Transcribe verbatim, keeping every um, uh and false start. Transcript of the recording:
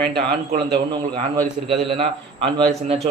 ஆண் குழந்தை ஒன்று உங்களுக்கு ஆண் வாரிசு இருக்காது. இல்லைன்னா ஆண் வாரிசு என்ன.